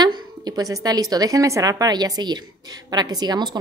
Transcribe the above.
Y pues está listo. Déjenme cerrar para ya seguir, para que sigamos con